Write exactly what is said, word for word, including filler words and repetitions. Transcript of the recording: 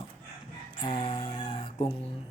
Uh, kung.